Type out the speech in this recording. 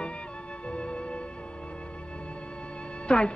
I